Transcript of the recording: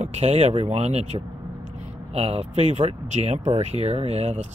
Okay, everyone, it's your favorite jamper here. Yeah, that's